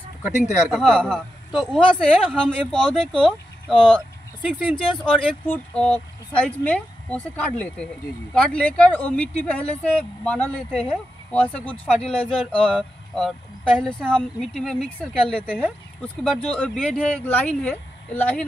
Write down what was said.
Cutting तैयार करते हैं। हाँ, तो वहाँ से हम ये पौधे को 6 इंचेस और 1 फुट साइज में वहाँ से काट लेते हैं। जी। काट लेकर वो मिट्टी पहले से बना लेते हैं, वहाँ से कुछ फर्टिलाइजर पहले से हम मिट्टी में मिक्सर कर लेते हैं। उसके बाद जो बेड है, एक लाइन है, लाइन।